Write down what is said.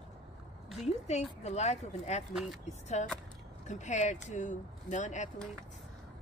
Do you think the life of an athlete is tough compared to non-athletes?